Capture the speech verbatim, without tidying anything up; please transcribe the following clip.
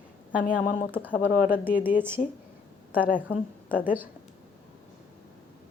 আমি আমার মতো খাবার অর্ডার দিয়ে দিয়েছি, তারা এখন তাদের।